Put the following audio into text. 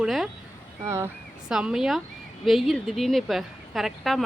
கூட செம்மையாக வெயில் திடீர்னு இப்போ கரெக்டாக.